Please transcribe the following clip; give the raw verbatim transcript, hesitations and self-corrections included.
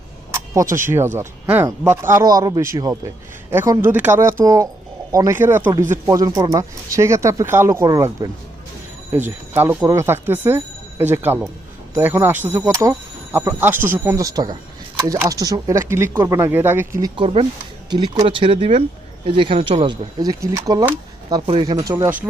পঁচাশি হাজার, হ্যাঁ, বা আরও আরও বেশি হবে। এখন যদি কারো এত, অনেকের এত ডিজিট প্রয়োজন পড়ে না, সেই ক্ষেত্রে আপনি কালো করে রাখবেন। এই যে কালো করে থাকতেছে, এই যে কালো। তো এখন আসতেছে কত আপনার? আটশো পঞ্চাশ টাকা। এই যে আটশো, এটা ক্লিক করবেন আগে, এটা আগে ক্লিক করবেন, ক্লিক করে ছেড়ে দিবেন, এই যে এখানে চলে আসবে। এই যে ক্লিক করলাম, তারপরে এখানে চলে আসলো।